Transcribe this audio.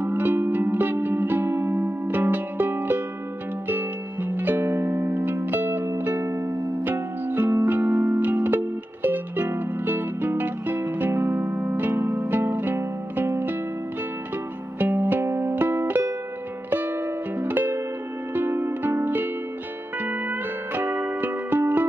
(no speech)